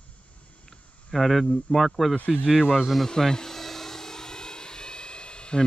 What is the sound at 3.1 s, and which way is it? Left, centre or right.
Vehicle, left.